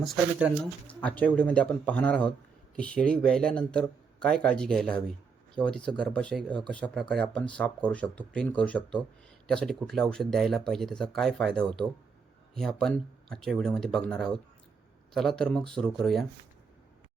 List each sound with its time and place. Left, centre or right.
0.0 s speech: centre